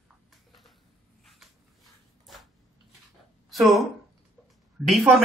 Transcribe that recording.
So deformation.